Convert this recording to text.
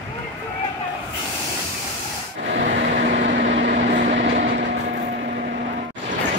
(no speech)